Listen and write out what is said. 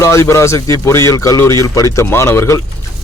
ஆதிபராசக்தி பொறியியல் கல்லூரியில் படித்த மாணவர்கள்.